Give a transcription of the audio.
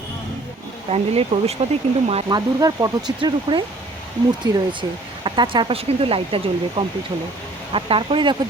প্যান্ডেলের প্রবেশপথে কিন্তু মা দুর্গার পটচিত্রের উপরে মূর্তি রয়েছে, আর তার চারপাশে কিন্তু লাইটটা জ্বলবে কমপ্লিট হলে। আর তারপরে দেখো।